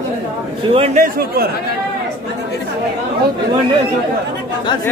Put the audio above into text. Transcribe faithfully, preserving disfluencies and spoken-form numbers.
ಶಿವಣ್ಣೇ super, ಶಿವಣ್ಣೇ super.